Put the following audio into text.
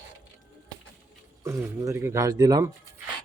ওদেরকে ঘাস দিলাম।